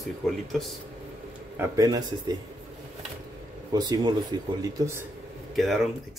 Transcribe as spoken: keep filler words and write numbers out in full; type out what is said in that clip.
Frijolitos. Apenas este cocimos los frijolitos, quedaron.